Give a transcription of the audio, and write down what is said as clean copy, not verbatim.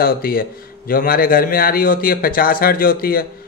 होती है। जो हमारे घर में आ रही होती है 50 हर्ट्ज होती है।